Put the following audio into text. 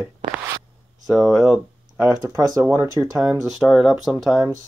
So I have to press it one or two times to start it up sometimes.